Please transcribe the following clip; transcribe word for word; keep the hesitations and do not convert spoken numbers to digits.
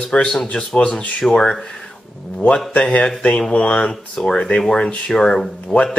This person just wasn't sure what the heck they want, or they weren't sure what